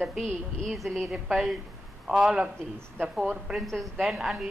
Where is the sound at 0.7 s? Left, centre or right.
Centre.